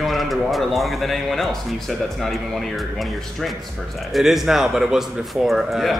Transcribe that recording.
Going underwater longer than anyone else, and you said that's not even one of your strengths per se. It is now, but it wasn't before. Yeah.